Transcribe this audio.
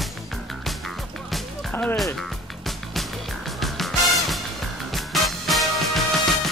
Allez.